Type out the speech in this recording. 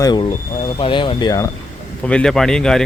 ഉള്ളൂ. അതായത് പഴയ വണ്ടിയാണ്. അപ്പോൾ വലിയ പണിയും.